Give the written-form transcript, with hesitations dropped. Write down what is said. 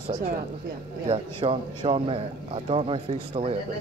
It's all right, love, yeah. Yeah, Sean May, I don't know if he's still here, but